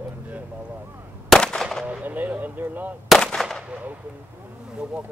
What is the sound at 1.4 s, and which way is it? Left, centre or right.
Gunshot, centre.